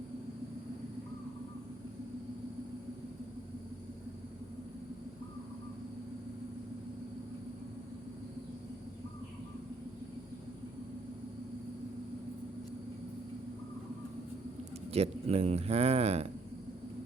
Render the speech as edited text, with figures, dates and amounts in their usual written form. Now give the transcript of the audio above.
715